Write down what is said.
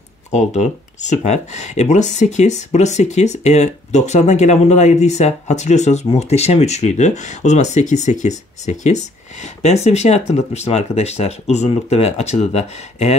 Oldu. Süper. Burası 8. Burası 8. 90'dan gelen bunları ayırdıysa hatırlıyorsanız muhteşem üçlüydü. O zaman 8, 8, 8. Ben size bir şey hatırlatmıştım arkadaşlar. Uzunlukta ve açıda da. Eğer